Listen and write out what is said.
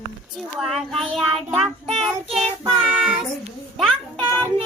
चूहा गया डॉक्टर के pass, doctor ने।